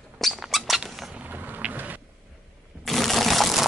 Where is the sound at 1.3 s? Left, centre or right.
Right.